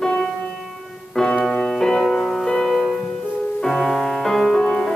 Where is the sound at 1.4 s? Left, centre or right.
Centre.